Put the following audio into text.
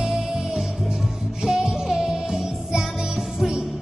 Hey, hey, set me free.